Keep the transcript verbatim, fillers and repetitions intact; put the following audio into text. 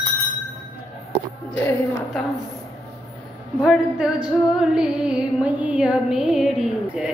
जय माता, भर दो झोली मैया मेरी। जय।